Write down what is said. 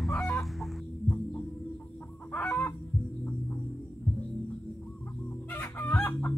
(no speech)